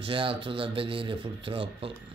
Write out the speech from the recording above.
C'è altro da vedere purtroppo.